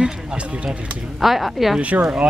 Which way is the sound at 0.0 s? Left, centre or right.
Centre.